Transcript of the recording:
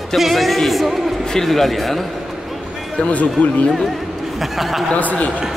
Temos aqui o filho do Galeano, temos o Gulindo. Então é o seguinte,